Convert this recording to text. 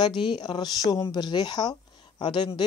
غادي نرشوهم بالريحه. غادي نضيف.